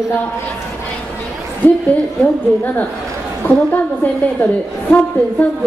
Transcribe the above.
10分47、この間の 1000m3 分